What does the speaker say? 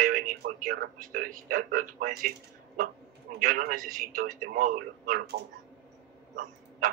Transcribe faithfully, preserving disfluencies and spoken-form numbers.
Venir cualquier repositorio digital, pero tú puedes decir: no, yo no necesito este módulo, no lo pongo, ¿no?